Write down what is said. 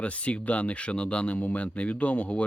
Всіх даних ще на даний момент невідомо.